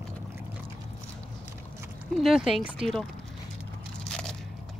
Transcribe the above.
No thanks, Doodle.